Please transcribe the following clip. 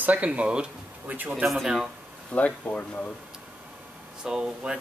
Second mode, which we'll demo now, Blackboard mode. So what